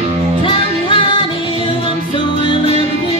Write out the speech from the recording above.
Tell me, honey, I'm so in love with you.